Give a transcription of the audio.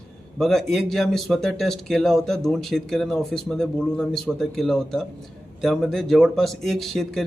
बघा, एक जे आम्ही स्वतः टेस्ट केला होता, दोन शेतकऱ्यांना ऑफिसमध्ये बोलून आम्ही स्वतः केला होता, त्यामध्ये जवळपास एक शेतकरी.